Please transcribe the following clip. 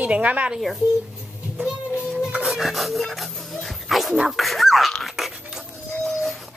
Eating. I'm out of here. I smell crack.